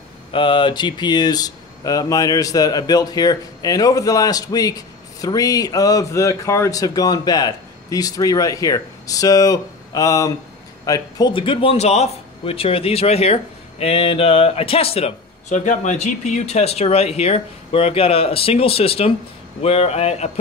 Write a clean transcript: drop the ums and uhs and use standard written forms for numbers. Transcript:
GPUs miners that I built here, and over the last week, three of the cards have gone bad. These three right here. So I pulled the good ones off, which are these right here, and I tested them. So I've got my GPU tester right here, where I've got a single system where I put